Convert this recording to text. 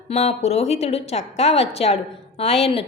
మా పురోహితుడు చక్కా వచ్చాడు. ఆయన్ను.